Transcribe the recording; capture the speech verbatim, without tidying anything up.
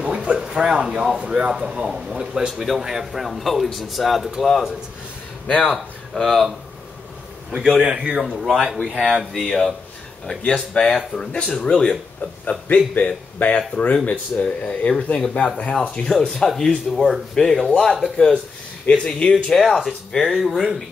We put crown, y'all, throughout the home. The only place we don't have crown moldings inside the closets. Now, um, we go down here on the right, we have the uh, uh, guest bathroom. This is really a, a, a big bed bathroom. It's uh, everything about the house. You notice I've used the word big a lot because it's a huge house. It's very roomy.